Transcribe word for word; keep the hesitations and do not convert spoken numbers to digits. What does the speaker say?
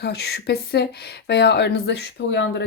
Karşı şüphesi veya aranızda şüphe uyandıracak.